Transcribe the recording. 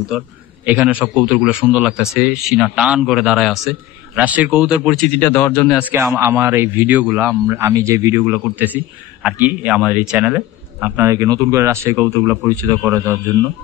কবুতর এখানে সব কবুতরগুলো সুন্দর লাগতেছে, সিনা টান করে দাঁড়ায় আছে। রাজশাহীর কবুতর পরিচিতিটা দেওয়ার জন্য আজকে আমার এই ভিডিওগুলো, আমি যে ভিডিওগুলো করতেছি আর কি আমার এই চ্যানেলে, আপনাদেরকে নতুন করে রাজশাহী কবুতরগুলো পরিচিত করে দেওয়ার জন্য।